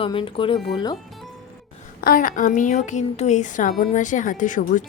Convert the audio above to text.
Comment করে বলো। আর আমিও কিন্তু এই শ্রাবণ মাসে হাতে সবুজ